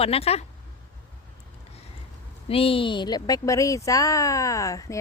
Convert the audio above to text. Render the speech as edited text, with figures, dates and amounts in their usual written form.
อนนะคะ นี่แบล็คเบอรี่จ้า นี่